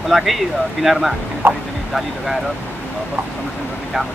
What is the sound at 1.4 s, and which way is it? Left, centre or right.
Speech, right.